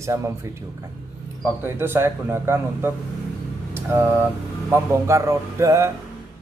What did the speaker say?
Bisa memvideokan. Waktu itu saya gunakan untuk membongkar roda.